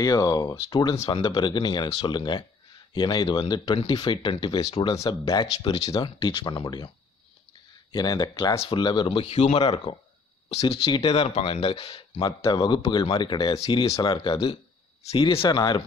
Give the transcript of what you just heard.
Students வந்த பிறகு நீங்கள் எனக்கு சொல்லுங்கள். ஏன்னா இது வந்து 25 25 ஸ்டூடெண்ட்ஸை பேட்ச் பிரித்து தான் டீச் பண்ண முடியும். ஏன்னா இந்த கிளாஸ் ஃபுல்லாகவே ரொம்ப ஹியூமராக இருக்கும், சிரிச்சுக்கிட்டே தான் இருப்பாங்க. இந்த மற்ற வகுப்புகள் மாதிரி கிடையாது, சீரியஸெல்லாம் இருக்காது. சீரியஸாக நான் இருப்பேன்.